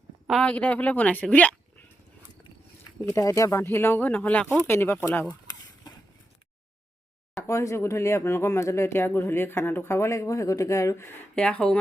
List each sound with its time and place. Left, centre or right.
0.4 s speech: centre
3.1 s speech: left
4.6 s speech: left
7.4 s speech: left
11.3 s speech: centre